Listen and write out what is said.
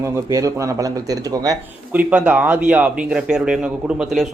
உங்கள் பேருக்குண்டான பலன்கள் தெரிஞ்சுக்கோங்க. குறிப்பாக அந்த ஆதியா அப்படிங்கிற பேருடைய உங்கள் குடும்பத்திலே.